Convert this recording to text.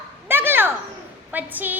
ડગલો. પછી.